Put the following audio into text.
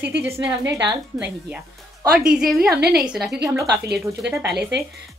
थी जिसमें हमने डांस नहीं किया और डीजे भी हमने नहीं सुना क्योंकि हम लोग काफ़ी लेट हो चुके थे पहले से।